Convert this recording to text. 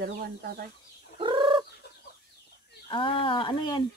Daruhan tatay. Ah, ano yan?